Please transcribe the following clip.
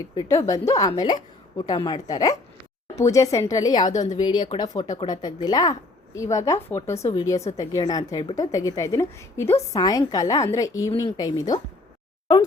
ಇಟ್ಬಿಟ್ಟು ಬಂದು ಆಮೇಲೆ ಊಟ ಮಾಡ್ತಾರೆ. ಪೂಜೆ ಸೆಂಟ್ರಲ್ಲಿ ಯಾವುದೋ ಒಂದು ವೀಡಿಯೋ ಕೂಡ, ಫೋಟೋ ಕೂಡ ತೆಗ್ದಿಲ್ಲ. ಇವಾಗ ಫೋಟೋಸು, ವೀಡಿಯೋಸು ತೆಗಿಯೋಣ ಅಂತ ಹೇಳ್ಬಿಟ್ಟು ತೆಗಿತಾ ಇದ್ದೀನಿ. ಇದು ಸಾಯಂಕಾಲ, ಅಂದರೆ ಈವ್ನಿಂಗ್ ಟೈಮ್ ಇದು.